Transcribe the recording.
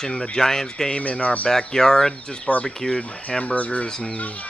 In the Giants game in our backyard, just barbecued hamburgers and